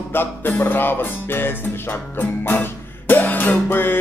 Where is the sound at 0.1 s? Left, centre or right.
Left.